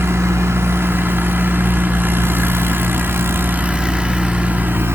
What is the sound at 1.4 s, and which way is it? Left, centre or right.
Vehicle, right.